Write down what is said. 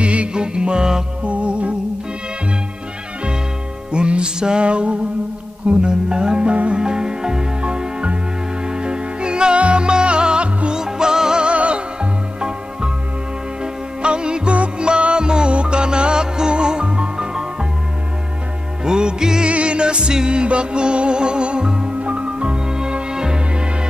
Gugma ko, unsaon ko na lamang nga maako pa ang gugma mo kanako, ug ginasimba ko.